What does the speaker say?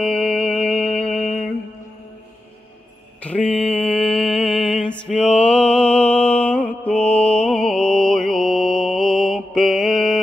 Трисвятую